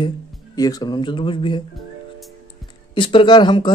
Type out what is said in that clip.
है, ये एक समलंब चतुर्भुज भी है। इस प्रकार हम कह